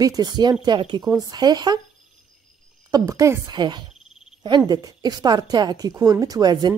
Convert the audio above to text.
بيتي الصيام تاعك يكون صحيح، طبقية صحيح. عندك افطار تاعك يكون متوازن.